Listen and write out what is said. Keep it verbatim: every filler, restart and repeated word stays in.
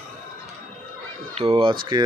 তো আজকে।